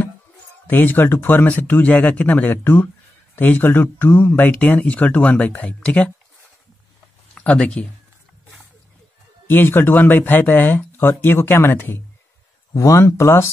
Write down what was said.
तो ए equal to 4 में से 2 जाएगा, कितना बचेगा 2, तो a equal to 2/10 equal to 1/5, ठीक है। अब देखिए a equal to 1/5 आया है और ए को क्या माने थे 1 प्लस।